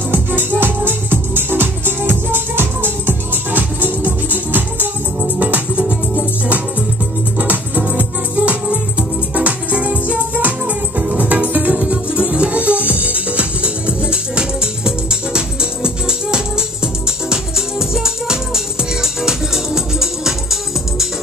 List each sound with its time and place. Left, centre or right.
0.1 s music: right
5.2 s music: right; by 20.3 s centre